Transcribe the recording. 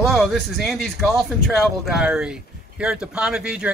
Hello, this is Andy's Golf and Travel Diary here at the Ponte Vedra